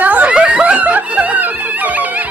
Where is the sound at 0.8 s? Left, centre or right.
Right.